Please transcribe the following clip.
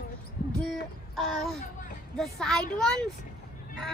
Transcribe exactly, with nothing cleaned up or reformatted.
Do uh the side ones.